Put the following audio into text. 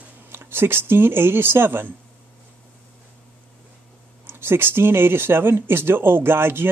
1687. 1687 is the Ogygian